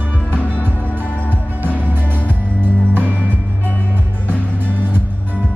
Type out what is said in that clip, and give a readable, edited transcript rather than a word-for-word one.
(no speech)